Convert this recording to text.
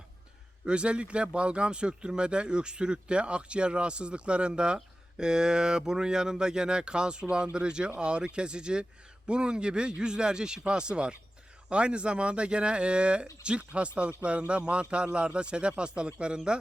Özellikle balgam söktürmede, öksürükte, akciğer rahatsızlıklarında, bunun yanında gene kan sulandırıcı, ağrı kesici, bunun gibi yüzlerce şifası var. Aynı zamanda gene cilt hastalıklarında, mantarlarda, sedef hastalıklarında.